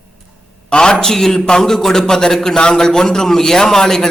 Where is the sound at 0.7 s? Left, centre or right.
Centre.